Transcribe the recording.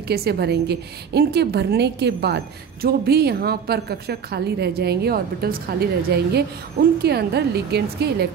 तरीके से भरेंगे। इनके भरने के बाद जो भी यहाँ पर कक्षक खाली रह जाएंगे, ऑर्बिटल्स खाली रह जाएंगे, उनके अंदर लिगेंड्स के।